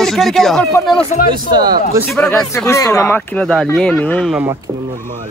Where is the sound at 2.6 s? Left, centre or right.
Left.